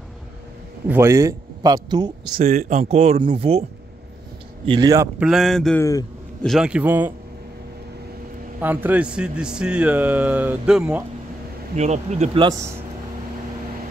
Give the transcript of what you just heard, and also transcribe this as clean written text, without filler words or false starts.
Vous voyez, partout, c'est encore nouveau. Il y a plein de gens qui vont entrer ici d'ici 2 mois. Il n'y aura plus de place.